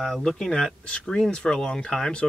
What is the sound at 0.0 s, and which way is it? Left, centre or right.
Speech, centre.